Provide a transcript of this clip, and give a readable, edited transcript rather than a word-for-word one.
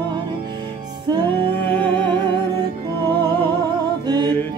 Cerca de